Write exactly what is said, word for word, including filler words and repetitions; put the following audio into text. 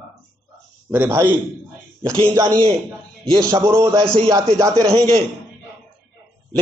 मेरे भाई, यकीन जानिए, ये शब रोज़ ऐसे ही आते जाते रहेंगे।